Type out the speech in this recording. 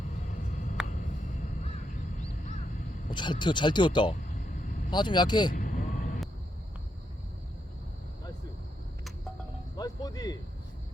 잘 태웠다. 아, 좀 약해. Nice. Nice 버디.